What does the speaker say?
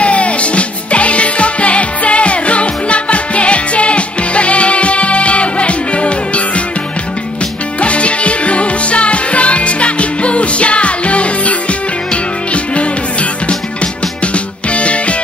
W tej dyskotece ruch na parkiecie pełen luz. Gości i róża, rączka i buzia, luz i blues.